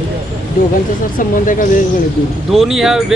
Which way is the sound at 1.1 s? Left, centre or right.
Left.